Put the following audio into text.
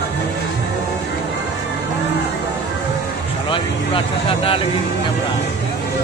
Assalamualaikum warahmatullahi wabarakatuh.